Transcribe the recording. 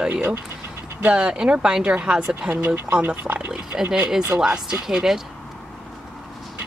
You. The inner binder has a pen loop on the flyleaf and it is elasticated.